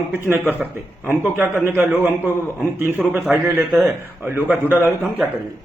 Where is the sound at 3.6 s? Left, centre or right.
Centre.